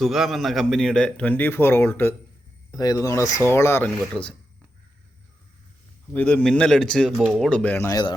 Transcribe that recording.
സുഗാം എന്ന കമ്പനിയുടെ 24 വോൾട്ട്, അതായത് നമ്മുടെ സോളാർ ഇൻവെർട്ടേഴ്സ്. ഇത് മിന്നലടിച്ച് ബോർഡ് ബേണായതാണ്.